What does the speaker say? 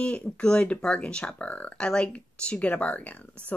Good bargain shopper. I like to get a bargain. So